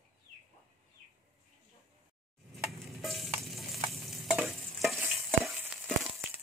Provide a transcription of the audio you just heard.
(no speech)